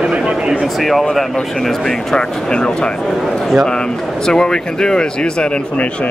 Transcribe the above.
You can see all of that motion is being tracked in real time. Yep. So what we can do is use that information.